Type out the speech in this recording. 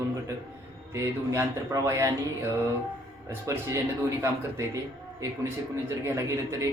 घटक ते दोन्ही आंतरप्रवाही आणि स्पर्शजन्य दोन्ही काम करते ते. 19-19 जर घ्यायला गेलं तर.